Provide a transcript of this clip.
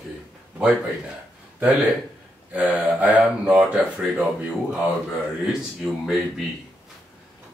ভয় পাই না। তাহলে I am not afraid of you, however rich you may be.